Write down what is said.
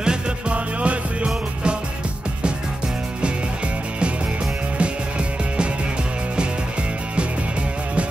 Entäs vaan joisi olutta?